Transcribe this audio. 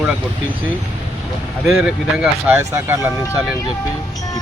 కూడా గుర్తించి అదే విధంగా సహాయ సహకారాలు అందించాలి అని చెప్పి. ఈ